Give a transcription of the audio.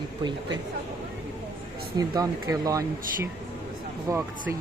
Пийте. Сніданки, ланчі в акції.